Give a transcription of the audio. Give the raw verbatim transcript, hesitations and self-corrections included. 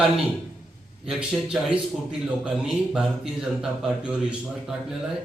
लोकांनी, एकशे चाळीस कोटी लोकांनी भारतीय जनता पार्टीवर विश्वास टाकलेला आहे.